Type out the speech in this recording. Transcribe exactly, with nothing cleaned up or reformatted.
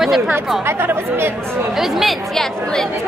Was it purple? I thought it was mint. It was mint, yes, mint.